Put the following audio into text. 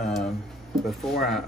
Before I